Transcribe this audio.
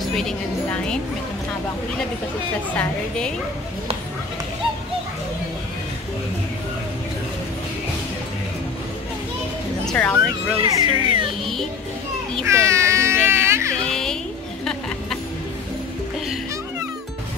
Waiting in line. Medyo mahaba ang pila because it's a Saturday. Those are our grocery. Ethan, are you ready to pay?